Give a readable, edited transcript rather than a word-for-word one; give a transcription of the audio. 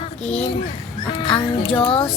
Akin ang Diyos.